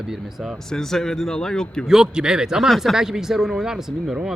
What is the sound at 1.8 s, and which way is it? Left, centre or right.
Speech, centre.